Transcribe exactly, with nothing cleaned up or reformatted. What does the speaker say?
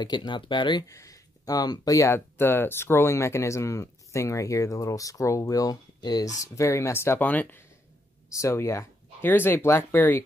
Getting out the battery. Um, but yeah, the scrolling mechanism thing right here, the little scroll wheel, is very messed up on it. So yeah. Here's a BlackBerry.